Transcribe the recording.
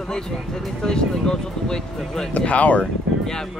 It's an installation that goes all the way to the hood. The power. Yeah.